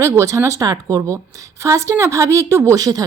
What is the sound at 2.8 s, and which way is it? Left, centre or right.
Speech, right.